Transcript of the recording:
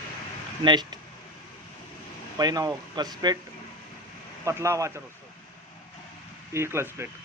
Next పైన ఒక clutch plate, Patla watcher వస్తుంది. ఈ క్లచ్ ప్లేట్.